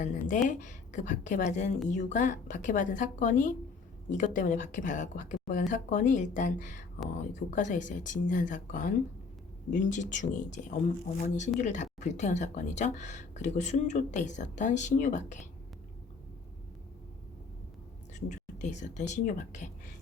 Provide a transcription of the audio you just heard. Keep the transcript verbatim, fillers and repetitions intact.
받았는데 그 박해받은 이유가, 박해받은 사건이 이것 때문에 박해받았고, 박해받은 사건이 일단 어, 교과서에 있어요. 진산 사건. 윤지충이 이제 엄, 어머니 신주를 다 불태운 사건이죠. 그리고 순조 때 있었던 신유박해. 순조 때 있었던 신유박해.